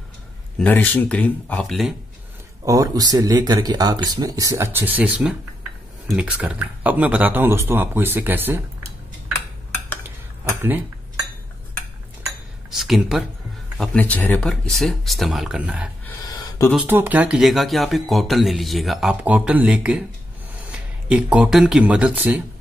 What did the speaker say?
Nourishing cream आप लें और उसे ले करके आप इसमें इसे अच्छे से इसमें मिक्स कर दें। अब मैं बताता हूं दोस्तों आपको इसे कैसे अपने स्किन पर, अपने चेहरे पर इसे इस्तेमाल करना है। तो दोस्तों आप क्या कीजिएगा कि आप एक कॉटन ले लीजिएगा। आप कॉटन लेके एक कॉटन की मदद से।